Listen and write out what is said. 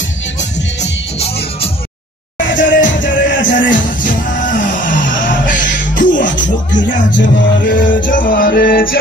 आजा रे आजा रे आजा रे आजा। हुआ छोकरा जवारे जवारे।